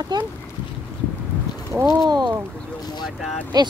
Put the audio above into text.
Akin? Oh.